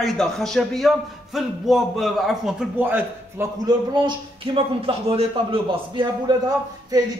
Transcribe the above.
خشبيه في ال bois، عفوا في ال bois hêtre، في la couleur blanche. كيما راكم تلاحظوا هذه table basse بها بولادها، فيها les.